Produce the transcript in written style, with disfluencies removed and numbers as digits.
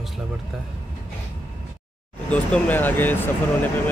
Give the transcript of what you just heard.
हौसला बढ़ता है। तो दोस्तों मैं आगे सफ़र होने पे मैं।